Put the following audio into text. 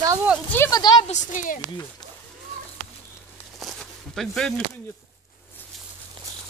Да вон, Дима, дай быстрее. Бери. Ну, так мишень нет.